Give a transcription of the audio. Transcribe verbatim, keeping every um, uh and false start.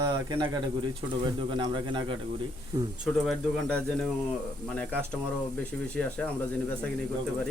কেনাকাটা করি, ছোট ভাইয়ের দোকানে আমরা কেনাকাটা করি। ছোট ভাইয়ের দোকানটা যেন মানে কাস্টমারও বেশি বেশি আসে, আমরা যেন বেচাকিনি করতে পারি।